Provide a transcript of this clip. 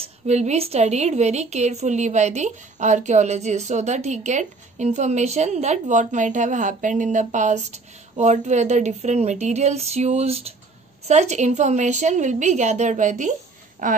Will be studied very carefully by the archaeologist so that he get information that what might have happened in the past, what were the different materials used. Such information will be gathered by the